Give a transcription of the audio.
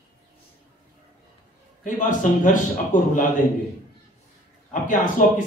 कई बार संघर्ष आपको रुला देंगे, आपके आंसू आपकी।